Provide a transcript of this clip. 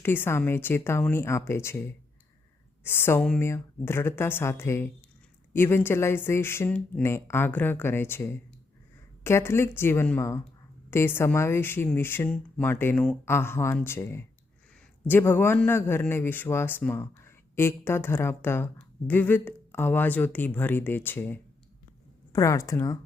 સામે ચેતવણી આપે છે, સૌમ્ય દ્રઢતા સાથે ઇવેન્જેલાઇઝેશનને આગ્રહ કરે છે. કેથલિક જીવનમાં તે સમાવેશી મિશન માટેનું આહ્વાન છે, જે ભગવાનના ઘરને વિશ્વાસમાં એકતા ધરાવતા વિવિધ અવાજોથી ભરી દે છે. પ્રાર્થના.